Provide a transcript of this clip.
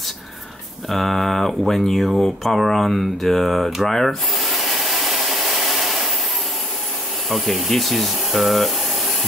When you power on the dryer. Okay, this is